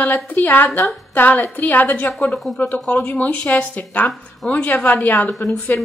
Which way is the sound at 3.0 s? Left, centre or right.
Left.